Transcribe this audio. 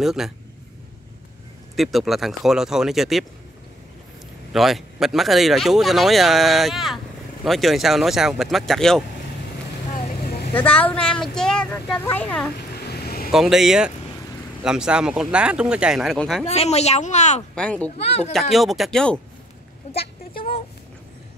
Nước nè. Tiếp tục là thằng Khôi Lô Thôi nó chơi tiếp. Rồi, bịt mắt đi rồi chú cho nói chơi sao nói sao, bịt mắt chặt vô. Từ từ nè, mày che cho thấy nè. Con đi á, làm sao mà con đá trúng cái chai nãy là con thắng. Xem 10 vòng không? Khoan, buộc chặt vô, buộc chặt vô. Buộc chặt chú.